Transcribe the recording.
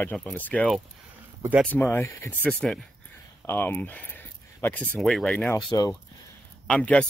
I jumped on the scale, but that's my consistent weight right now. So I'm guessing.